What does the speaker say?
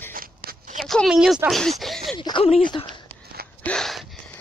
Jag kommer ingenstans. Jag kommer ingenstans.